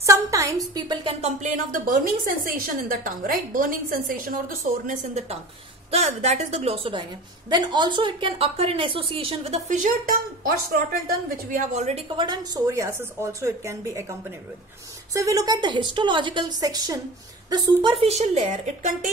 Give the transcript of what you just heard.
Sometimes people can complain of the burning sensation in the tongue, right? Burning sensation or the soreness in the tongue. That is the glossodynia. Then also it can occur in association with the fissured tongue or scrotal tongue, which we have already covered, and psoriasis also it can be accompanied with. So if we look at the histological section, the superficial layer, it contains